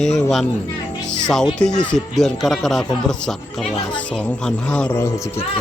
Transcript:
วันเสาร์ที่ 20 เดือนกรกฎาคมพุทธศักราช 2567